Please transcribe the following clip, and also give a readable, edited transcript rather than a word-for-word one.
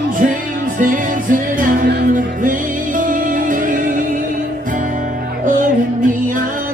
Dreams dancing under the beam of the neon.